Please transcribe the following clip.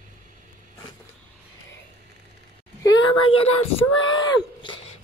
Oh my God, I swim!